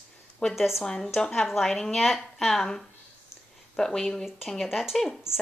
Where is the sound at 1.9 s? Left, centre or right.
Centre.